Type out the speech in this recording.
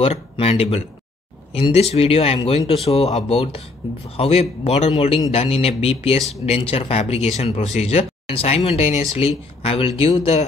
Mandible. In this video, I am going to show about how a border molding done in a BPS denture fabrication procedure, and simultaneously I will give the